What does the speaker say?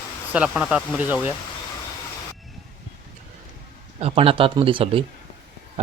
चला, आपण आता आतमध्ये जाऊया. आपण आता आतमध्ये चाललो आहे.